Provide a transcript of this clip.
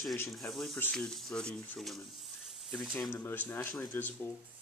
Association heavily pursued voting for women. It became the most nationally visible.